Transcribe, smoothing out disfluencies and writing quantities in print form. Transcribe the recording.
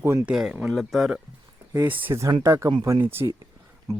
कोणती आहे म्हटलं तर हे सिझंटा कंपनीची.